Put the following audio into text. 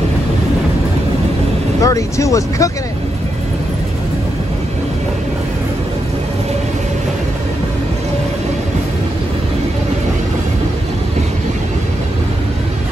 32 was cooking it.